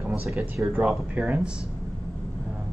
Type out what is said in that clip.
Almost like a teardrop appearance.